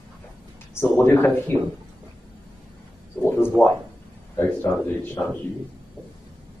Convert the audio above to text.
So what do you have here? So what is y? X times h times u.